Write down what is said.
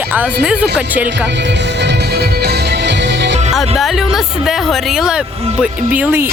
А знизу качелька. А далі у нас іде горіла білий.